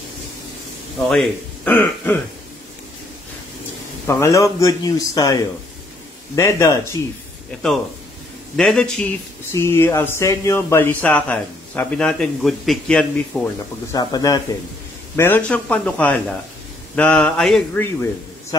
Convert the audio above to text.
Okay. Pangalawang good news tayo. NEDA Chief. Ito. NEDA Chief, si Arsenio Balisacan. Sabi natin, good pick yan before, napag-usapan natin. Meron siyang panukala na I agree with.